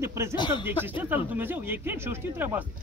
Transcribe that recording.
De prezența, de existența lui Dumnezeu. Ei cred și eu știu treaba asta.